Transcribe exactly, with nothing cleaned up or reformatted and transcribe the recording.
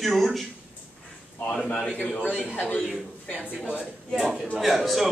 Huge. Automatically Make it really open for heavy, you. fancy wood. Yeah. Yeah, so.